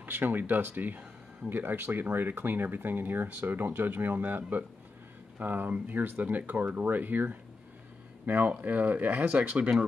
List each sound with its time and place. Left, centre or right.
0.0 s speech: right
8.5 s speech: right